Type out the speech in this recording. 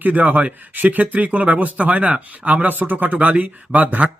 দেওয়া হয়, সেক্ষেত্রেই কোনো ব্যবস্থা হয় না। আমরা ছোটখাটো গালি বা ধাক্কা।